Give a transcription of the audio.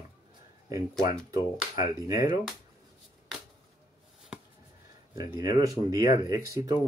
En cuanto al dinero, el dinero es un día de éxito,